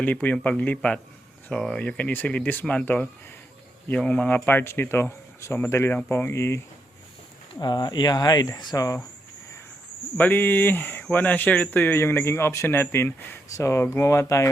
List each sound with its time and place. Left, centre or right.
0.0 s speech: centre
1.8 s speech: centre; by 6.6 s left
7.6 s speech: left
10.2 s speech: left